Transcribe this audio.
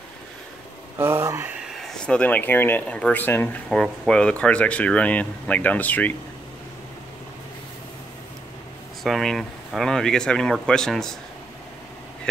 It's nothing like hearing it in person or while the car's actually running like down the street. So I mean, I don't know if you guys have any more questions.